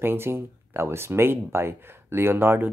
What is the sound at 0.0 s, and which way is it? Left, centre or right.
Speech, right.